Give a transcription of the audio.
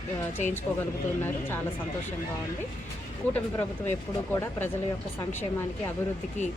చేయించుకోగలుగుతున్నారు. చాలా సంతోషంగా ఉంది. కూటమి ప్రభుత్వం ఎప్పుడూ కూడా ప్రజల యొక్క సంక్షేమానికి, అభివృద్ధికి.